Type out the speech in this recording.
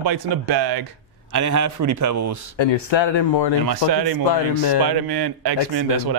Bites in the bag. I didn't have Fruity Pebbles. And your Saturday morning, And my Saturday morning, Spider-Man, X-Men, that's what